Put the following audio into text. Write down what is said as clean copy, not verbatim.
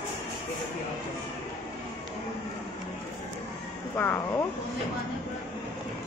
Wow.